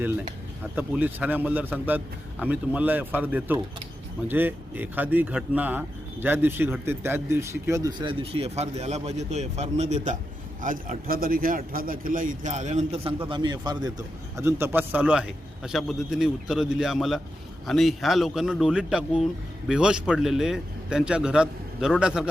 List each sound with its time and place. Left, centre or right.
0.8 s a man's voice: centre